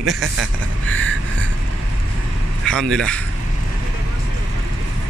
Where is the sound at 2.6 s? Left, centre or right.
Centre.